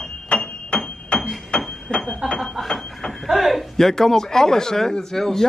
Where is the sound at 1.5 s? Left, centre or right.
Left.